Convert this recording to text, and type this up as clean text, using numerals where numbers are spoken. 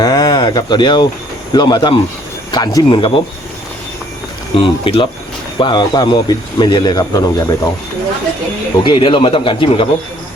ครับต่อเดียวเรามาทำการชิมกันครับผม ปิดล็อตว่าหม้อปิดไม่เรียนเลยครับเราลองใจใบตอง โอเคเดี๋ยวเรามาทำการชิมกันครับผม